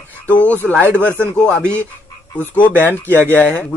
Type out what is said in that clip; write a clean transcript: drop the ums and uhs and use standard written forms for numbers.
तो उस light version को अभी उसको बैन किया गया है।